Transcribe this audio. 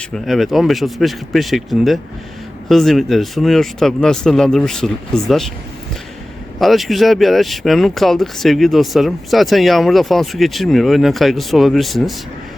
Mi? Evet, 15, 35, 45 şeklinde hız limitleri sunuyor. Tabi bunlar sınırlandırılmış hızlar. Araç güzel bir araç. Memnun kaldık sevgili dostlarım. Zaten yağmurda falan su geçirmiyor. O yüzden kaygısız olabilirsiniz.